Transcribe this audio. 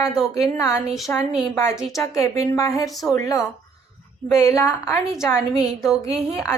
दोघींना निशांनी बाजीच्या केबिनबाहेर सोडलं. बेला आणि जान्हवी दोघीही.